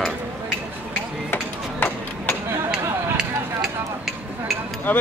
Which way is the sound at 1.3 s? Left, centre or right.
Left.